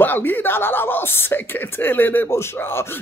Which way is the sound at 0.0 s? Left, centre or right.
Left.